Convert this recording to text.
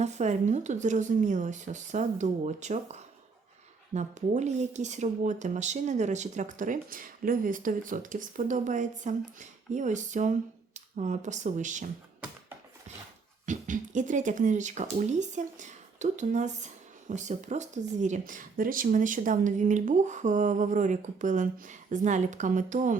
На фермі, ну тут зрозуміло, ось садочок, на полі якісь роботи, машини, до речі, трактори. Льові 100% сподобається. І ось пасовище. І третя книжечка "У лісі". Тут у нас ось просто звірі. До речі, ми нещодавно Віммельбух в Аврорі купили з наліпками, то